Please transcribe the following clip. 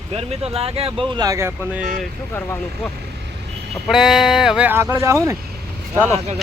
ગરમી તો લાગે, બહુ લાગે, પણ શું કરવાનું કહો. આપણે હવે આગળ જાહો ને, ચાલો. આગળ.